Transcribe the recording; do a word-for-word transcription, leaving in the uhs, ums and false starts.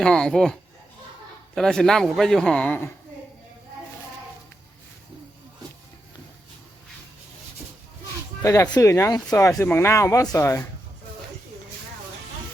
ห้องพู จะได้สิน้ำก็ไปอยู่ห้อง แต่อยากซื้อหยังซอยซื้อหมังนาวบ่ซอย